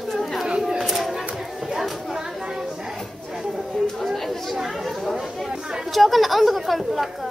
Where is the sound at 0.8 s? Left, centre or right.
Centre.